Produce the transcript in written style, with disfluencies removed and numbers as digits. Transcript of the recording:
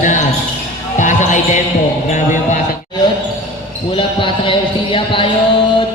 Pasa kay Dempo. Grabe yung pasa. Payod. Pulang pasa kay Orsilia. Payod.